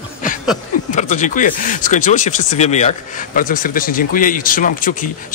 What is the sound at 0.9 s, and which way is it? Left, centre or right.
Speech, left.